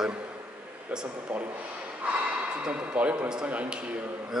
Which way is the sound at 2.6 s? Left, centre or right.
Right.